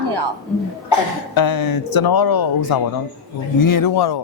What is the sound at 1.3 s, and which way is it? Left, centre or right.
A man's voice, left.